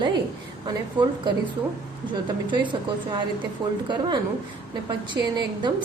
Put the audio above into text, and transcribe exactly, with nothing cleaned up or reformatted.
લઈ અને ફોલ્ડ કરીશું. જો તમે જોઈ શકો છો, આ રીતે ફોલ્ડ કરવાનું અને પછી એને એકદમ.